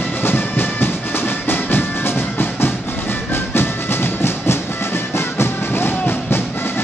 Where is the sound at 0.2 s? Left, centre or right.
Left.